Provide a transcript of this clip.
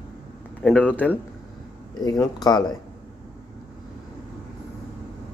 එඬරු තෙල් ඒකනොත් කාලයි.